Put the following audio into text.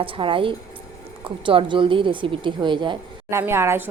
ছাড়াই খুব চটজলদি রেসিপিটি হয়ে যায়। আমি 250।